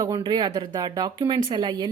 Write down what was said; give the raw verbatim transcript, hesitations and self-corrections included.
ತಗೊಂಡ್ರಿ, ಅದರದ ಡಾಕ್ಯುಮೆಂಟ್ಸ್ ಎಲ್ಲ.